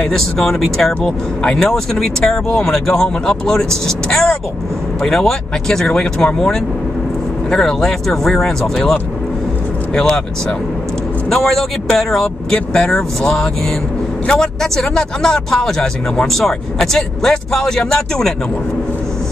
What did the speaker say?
This is going to be terrible. I know it's going to be terrible. I'm going to go home and upload it. It's just terrible. But you know what? My kids are going to wake up tomorrow morning, and they're going to laugh their rear ends off. They love it. They love it. So don't worry, they'll get better. I'll get better vlogging. You know what? That's it. I'm not apologizing no more. I'm sorry. That's it. Last apology. I'm not doing that no more.